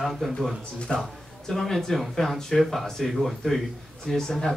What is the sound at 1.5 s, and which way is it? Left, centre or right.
Speech, centre.